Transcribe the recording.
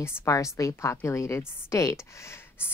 Sparsely populated state.